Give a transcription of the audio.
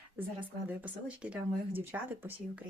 Зараз складаю посилочки для моїх дівчаток по всій Україні.